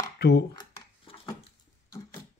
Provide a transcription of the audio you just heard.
to